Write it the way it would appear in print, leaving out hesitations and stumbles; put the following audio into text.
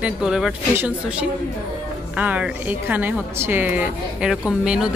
Boulevard fusion sushi. আর এখানে হচ্ছে এরকম মেনু।